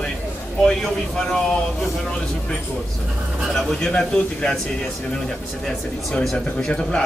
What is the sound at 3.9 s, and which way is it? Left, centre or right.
Speech, centre.